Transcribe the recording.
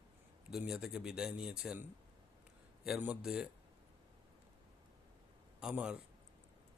দুনিয়া থেকে বিদায় নিয়েছেন। এর মধ্যে আমার